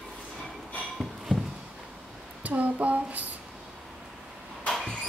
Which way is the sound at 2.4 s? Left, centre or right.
Right.